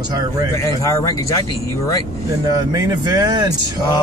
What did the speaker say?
Higher rank. Higher rank, exactly. You were right. Then main event.